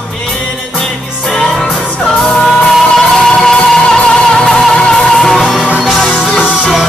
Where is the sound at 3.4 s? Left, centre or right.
Centre.